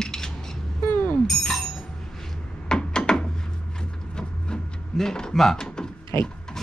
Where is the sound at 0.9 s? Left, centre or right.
Left.